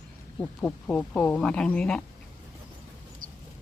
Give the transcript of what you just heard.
ผุบผุบโผล่โผล่มาทางนี้นะ